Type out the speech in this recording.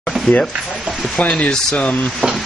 Yep. The plan is